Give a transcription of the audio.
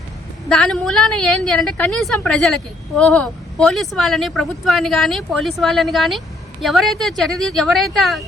దాని మూలాన ఏంది అంటే కనీసం ప్రజలకి ఓహో పోలీసు వాళ్ళని, ప్రభుత్వాన్ని కానీ పోలీసు వాళ్ళని కానీ ఎవరైతే.